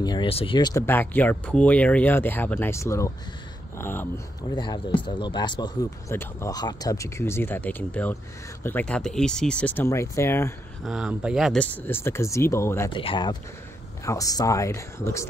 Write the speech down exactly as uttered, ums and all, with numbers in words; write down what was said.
Area. So here's the backyard pool area. They have a nice little, um, what do they have those? The little basketball hoop, the little hot tub jacuzzi that they can build. Look like they have the A C system right there. Um, but yeah, this is the gazebo that they have outside. Looks